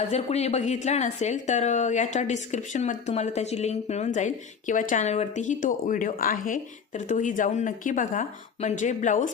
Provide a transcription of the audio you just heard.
जर कुणी बघितला नसेल तर याच्या डिस्क्रिप्शनमध्ये तुम्हाला त्याची लिंक मिळून जाईल किंवा चॅनलवरतीही तो व्हिडिओ आहे, तर तोही जाऊन नक्की बघा. म्हणजे ब्लाऊज.